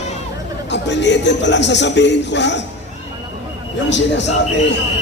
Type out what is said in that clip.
Affiliated pa lang sasabihin ko ha. Yung sinasabi.